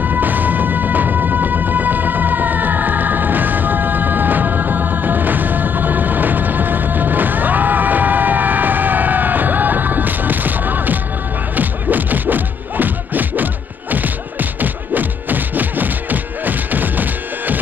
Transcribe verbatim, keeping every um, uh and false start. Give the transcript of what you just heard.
(no speech)